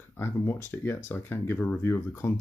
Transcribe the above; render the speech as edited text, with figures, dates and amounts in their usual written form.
I haven't watched it yet, so I can't give a review of the content.